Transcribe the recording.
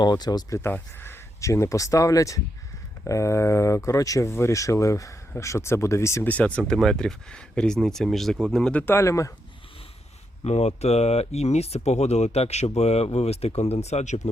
Цього спліта чи не поставлять. Коротше, вирішили, що це буде 80 см різниця між закладними деталями. От, і місце погодили так, щоб вивести конденсат, щоб не